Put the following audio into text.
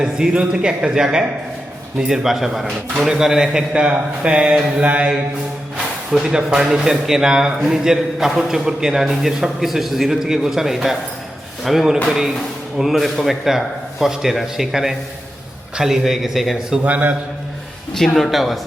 Zero থেকে একটা জায়গায় নিজের বাসা বানানো, মনে করেন এক একটা ফ্যান, লাইট, প্রতিটা ফার্নিচার কেনা, নিজের কাপড় চোপড় কেনা, নিজের সব কিছু জিরো থেকে গোছানো, এটা আমি মনে করি অন্যরকম একটা কষ্টের। আর সেখানে খালি হয়ে গেছে, এখানে সুভানার চিহ্নটাও আছে।